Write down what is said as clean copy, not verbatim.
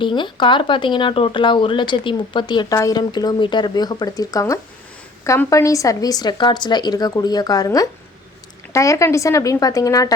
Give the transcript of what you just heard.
Car பார்த்தீங்கன்னா டோட்டலாக 1,38,000 kilometre உபயோகப்படுத்தியிருக்காங்க. Company service ரெக்கார்ட்ஸில் இருக்கக்கூடிய காருங்க. டயர் கண்டிஷன் அப்படின்னு பார்த்தீங்கன்னா